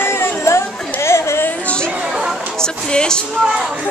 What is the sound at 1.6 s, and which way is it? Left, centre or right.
Chatter, centre.